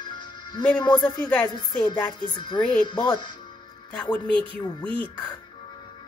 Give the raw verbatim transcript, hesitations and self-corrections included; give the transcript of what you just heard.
Maybe most of you guys would say that is great, but that would make you weak.